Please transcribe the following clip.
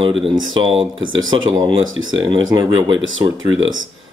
Loaded, installed, because there's such a long list, you see, and there's no real way to sort through this.